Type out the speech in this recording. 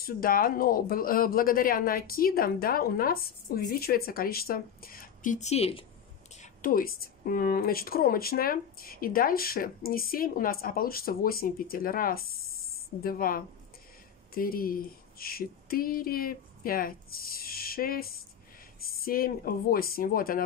Сюда, но благодаря накидам, да, у нас увеличивается количество петель. То есть, значит, кромочная. И дальше не 7 у нас, а получится 8 петель. Раз, два, три, четыре, пять, шесть, семь, восемь. Вот она.